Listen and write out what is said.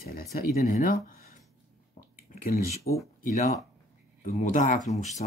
3. إذا هنا كنلجؤوا إلى المضاعف المشترك.